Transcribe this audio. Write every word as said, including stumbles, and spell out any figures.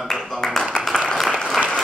करता हूँ।